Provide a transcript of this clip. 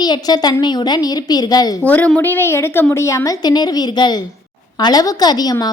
உறுதியற்ற தன்மையுடன் இருப்பீர்கள். ஒரு முடிவை எடுக்க முடியாமல் திணறுவீர்கள். அளவுக்கு அதிகமாக.